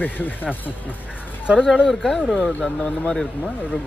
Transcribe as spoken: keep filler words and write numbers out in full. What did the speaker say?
சரோஜா அளவு இருக்கா? ஒரு அந்த அந்த மாதிரி இருக்குமா? ஒரு.